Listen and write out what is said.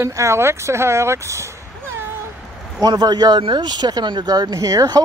And Alex, say hi, Alex. Hello. One of our gardeners checking on your garden here.